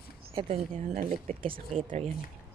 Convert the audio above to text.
Ito yan, naligpit kay sa cater yan.